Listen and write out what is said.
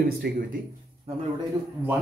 Mistake പറ്റി. നമ്മളിവിടെ ഒരു 1.